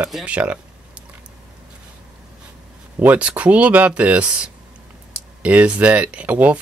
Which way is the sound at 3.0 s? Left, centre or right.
Centre.